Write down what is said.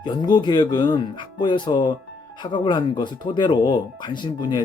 연구 계획은 학부에서 학업을 한 것을 토대로 관심 분야에